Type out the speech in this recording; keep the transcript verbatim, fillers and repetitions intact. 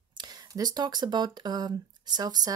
This talks about um, self.